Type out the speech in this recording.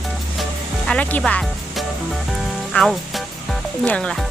อันละกี่บาท เอาอหย่างล่ะ